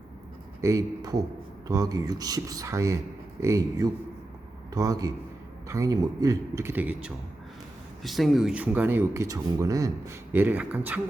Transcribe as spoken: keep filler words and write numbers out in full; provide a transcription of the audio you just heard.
에이 포 더하기 육십사에 에이 육 더하기 당연히 뭐 일 이렇게 되겠죠. 선생님이 중간에 이렇게 적은 거는 얘를 약간 참고.